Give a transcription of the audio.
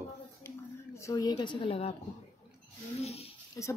सो ये कैसे का लगा आपको? ये सब।